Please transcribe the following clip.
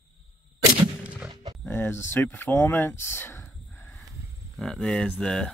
There's the Superformance. There's the